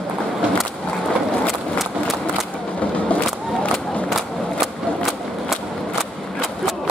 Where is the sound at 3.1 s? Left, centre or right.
Left.